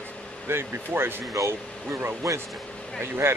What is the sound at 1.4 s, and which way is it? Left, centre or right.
Speech, right.